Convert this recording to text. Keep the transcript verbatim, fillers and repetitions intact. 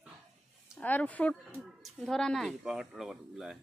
আৰু ফ্ৰুট ধৰা নাই। পাহাৰত লগত ওলাই।